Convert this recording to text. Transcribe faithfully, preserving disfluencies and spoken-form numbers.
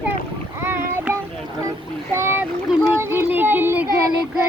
Guli guli guli guli.